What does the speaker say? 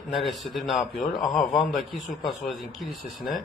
Neresidir, ne yapıyor? Aha, Van'daki Surp Asdvadzadzin Kilisesi'ne.